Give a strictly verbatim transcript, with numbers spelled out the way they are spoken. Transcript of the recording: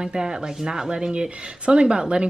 Like that, like not letting it, something about letting